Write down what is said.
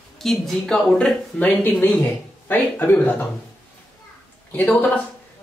कि जी का ऑर्डर 19 नहीं है, राइट। अभी बताता हूं, ये देखो थोड़ा।